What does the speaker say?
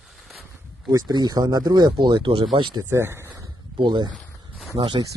Ось приїхали на друге поле, теж бачите, це поле наших.